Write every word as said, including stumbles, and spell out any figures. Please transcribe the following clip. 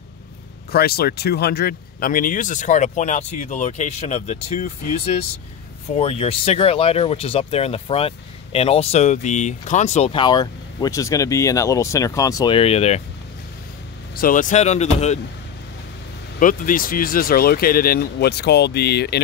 Chrysler two hundred. I'm gonna use this car to point out to you the location of the two fuses for your cigarette lighter, which is up there in the front, and also the console power, which is gonna be in that little center console area there. So let's head under the hood. Both of these fuses are located in what's called the inner